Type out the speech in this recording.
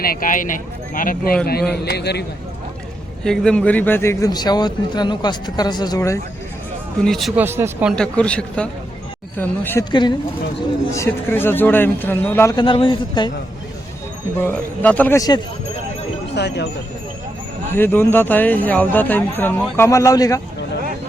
नाही, काही नाही, मारत नाही, काही नाही, लय गरीब आहे. एकदम गरीब आहेत, एकदम शावत मित्रांनो. कास्तकाराचा जोड आहे. कुणी इच्छुक असल्यास कॉन्टॅक्ट करू शकता मित्रांनो. शेतकरी ना? शेतकरीचा जोड आहे मित्रांनो. लाल कंधारमध्ये येतात काय? बर, दाताला कशी आहेत? हे दोन दात आहे, हे अवदात आहे मित्रांनो. कामाला लावले का?